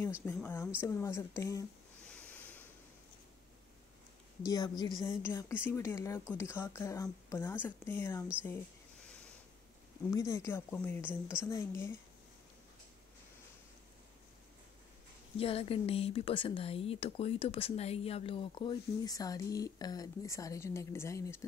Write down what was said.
उसमें हम आराम से बनवा सकते हैं। ये आपकी डिज़ाइन जो आप किसी भी टेलर को दिखाकर आप बना सकते हैं आराम से। उम्मीद है कि आपको मेरे डिज़ाइन पसंद आएंगे। यार अगर नहीं भी पसंद आई तो कोई तो पसंद आएगी आप लोगों को। इतने सारे जो नेक डिज़ाइन है इसमें।